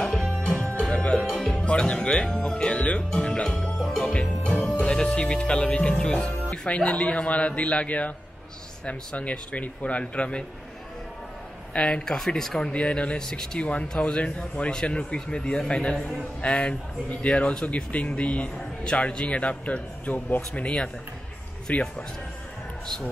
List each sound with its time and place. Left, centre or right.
0.0 s music: centre
1.1 s music: centre
1.5 s speech: centre
3.6 s music: centre
4.1 s music: centre
4.8 s speech: centre
11.7 s speech: centre; by 20.6 s left
21.7 s speech: left